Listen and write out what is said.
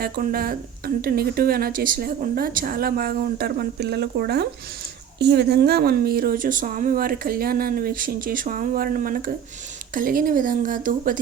లేకుండా, అంటే negative energies లేకుండా చాలా బాగా ఉంటారు మన పిల్లలు కూడా. ఈ విధంగా మనం ఈరోజు స్వామివారి కళ్యాణాన్ని వీక్షించి స్వామివారిని మనకు కలిగిన విధంగా ధూప.